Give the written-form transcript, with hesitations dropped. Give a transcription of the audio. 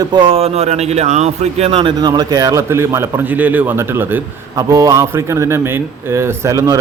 ഇപ്പോൾ എന്ന് പറയുകയാണെങ്കിൽ ആഫ്രിക്കയിൽ നിന്നാണ് ഇത് നമ്മൾ കേരളത്തിൽ മലപ്പുറം ജില്ലയിൽ വന്നിട്ടുള്ളത്. അപ്പോൾ ആഫ്രിക്കയാണ് ഇതിന്റെ മെയിൻ സ്ഥലം എന്ന്.